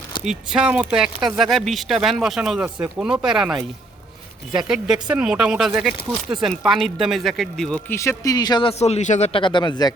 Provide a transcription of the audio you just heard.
ইচ্ছা মতো একটা জায়গায় 20টা ভ্যান বসানো যাচ্ছে, কোনো প্যারা নাই। জ্যাকেট দেখছেন, মোটা মোটা জ্যাকেট খুঁজতেছেন, পানির দামে জ্যাকেট দিব। কিসের 30,000 40,000 টাকা দামের জ্যাকেট।